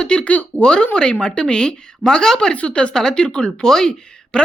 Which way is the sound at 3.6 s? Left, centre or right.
Centre.